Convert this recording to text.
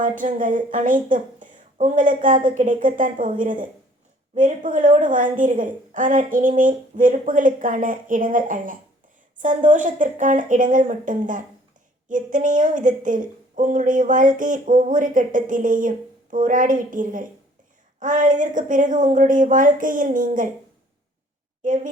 மாற்றங்கள் அனைத்தும் உங்களுக்காக கிடைக்கத்தான் போகிறது. வெறுப்புகளோடு வாழ்ந்தீர்கள், ஆனால் இனிமேல் வெறுப்புகளுக்கான இடங்கள் அல்ல, சந்தோஷத்திற்கான இடங்கள் மட்டும்தான். எத்தனையோ விதத்தில் உங்களுடைய வாழ்க்கையில் ஒவ்வொரு கட்டத்திலேயும் போராடிவிட்டீர்கள். ஆனால் இதற்கு பிறகு உங்களுடைய வாழ்க்கையில் நீங்கள்.